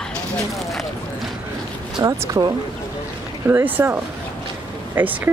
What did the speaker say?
Oh, that's cool. What do they sell? Ice cream?